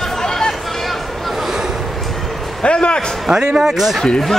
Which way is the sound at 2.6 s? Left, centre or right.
Left.